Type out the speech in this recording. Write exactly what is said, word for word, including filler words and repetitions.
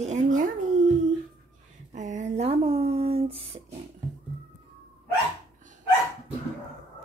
And yummy. Ayan, lemons. Ayan.